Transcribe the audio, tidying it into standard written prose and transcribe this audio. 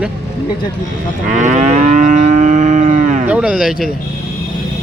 केवढ्याला द्यायचे ते?